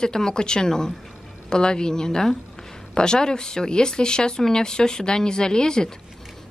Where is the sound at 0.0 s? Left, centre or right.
Centre.